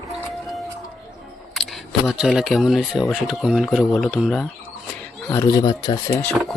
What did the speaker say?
তো বাচ্চাগুলো কেমন হয়েছে অবশ্যই একটু কমেন্ট করে বলো তোমরা। আরও যে বাচ্চা আছে সব।